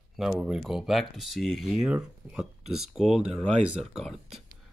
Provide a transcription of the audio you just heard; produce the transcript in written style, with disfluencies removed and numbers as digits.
Now we will go back to see here what is called a riser card.